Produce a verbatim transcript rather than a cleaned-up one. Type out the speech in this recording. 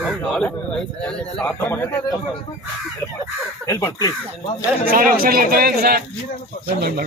వెళ్ళిపోండి please. Sir, ఒకసారి sir.